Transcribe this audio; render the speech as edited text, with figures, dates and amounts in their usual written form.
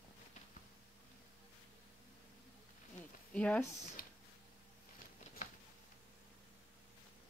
Yes.